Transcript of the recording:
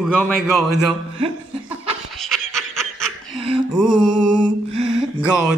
Come godo. Godo.